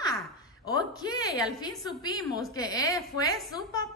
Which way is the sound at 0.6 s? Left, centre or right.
Centre.